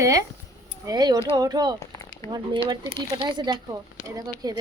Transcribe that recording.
এই ওঠো ওঠো, তোমার মেয়ে বাড়িতে কি পাঠাইছে দেখো। এই দেখো খেতে।